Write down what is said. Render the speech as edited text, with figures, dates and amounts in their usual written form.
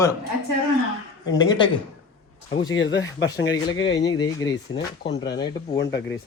ഉണ്ടെങ്കിൽ ഇട്ടേക്ക്. അപ്പോൾ ഉച്ചക്കലത്തെ ഭക്ഷണം കഴിക്കലൊക്കെ കഴിഞ്ഞ് ഇതേ ഗ്രേസിനെ കൊണ്ടുവരാനായിട്ട് പോകണ്ട. ഗ്രേസ്.